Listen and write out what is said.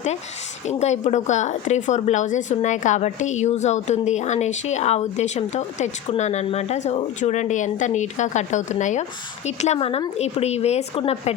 ఇంకా ఇప్పుడు ఒక 3-4 బ్లౌజెస్ ఉన్నాయి కాబట్టి యూజ్ అవుతుంది అనేసి ఆ ఉద్దేశంతో తెచ్చుకున్నాను అనమాట. సో చూడండి ఎంత నీట్గా కట్ అవుతున్నాయో. ఇట్లా మనం ఇప్పుడు ఈ వేసుకున్న.